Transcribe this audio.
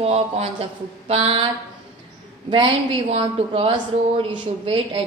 Walk on the footpath. When we want to cross road, you should wait at.